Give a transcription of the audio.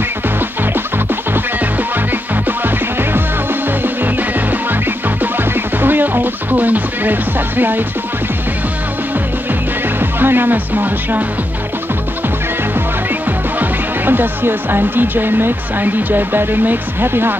Real Old School ins Rave Satellite. Mein Name ist Marisha. Und das hier ist ein DJ-Mix, ein DJ-Battle Mix. Happy Heart.